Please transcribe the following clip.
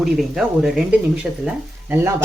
மூடி வைங்க. ஒரு 2 நிமிஷத்தில் நல்லா.